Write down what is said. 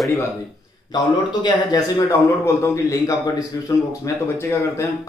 बड़ी बात हुई। डाउनलोड तो क्या है, जैसे मैं डाउनलोड बोलता हूँ कि लिंक आपका डिस्क्रिप्शन बॉक्स में है, तो बच्चे क्या करते हैं,